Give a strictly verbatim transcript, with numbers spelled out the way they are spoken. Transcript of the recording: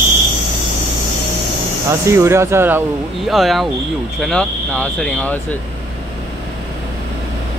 好，C 五六这了五一二幺五一五全了，然后四零二二四。